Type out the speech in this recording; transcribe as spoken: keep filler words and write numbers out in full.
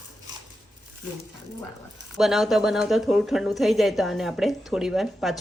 બનાવતા બનાવતા થોડું ઠંડુ થઈ જાય તો આને આપણે થોડી વાર પાછું.